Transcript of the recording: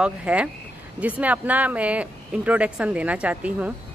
है जिसमें अपना मैं इंट्रोडक्शन देना चाहती हूँ।